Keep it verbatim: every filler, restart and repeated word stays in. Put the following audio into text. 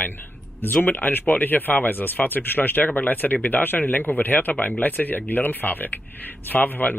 Somit eine sportliche Fahrweise. Das Fahrzeug beschleunigt stärker bei gleichzeitiger Pedalsteuerung, die Lenkung wird härter bei einem gleichzeitig agileren Fahrwerk. Das Fahrverhalten